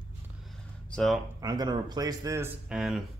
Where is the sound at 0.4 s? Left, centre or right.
Centre.